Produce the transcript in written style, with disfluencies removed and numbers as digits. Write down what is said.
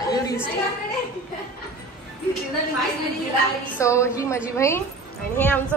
सो ही माझी बहीण आणि हे आमचं.